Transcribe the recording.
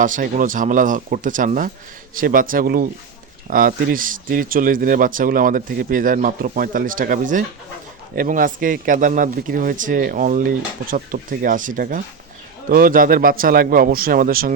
বাসায় কোনো ঝামেলা করতে চান না, সেই বাচ্চাগুলো 30-40 দিনের বাচ্চাগুলো আমাদের থেকে পেয়ে যায় মাত্র 45 টাকা পিসে। এবং আজকে কেদারনাথ বিক্রি হয়েছে অনলি 75 থেকে 80 টাকা। তো যাদের বাচ্চা লাগবে অবশ্যই আমাদের সঙ্গে।